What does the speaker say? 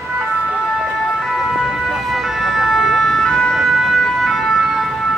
(no speech)